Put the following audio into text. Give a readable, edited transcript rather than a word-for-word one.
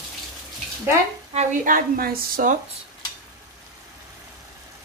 Then I will add my salt.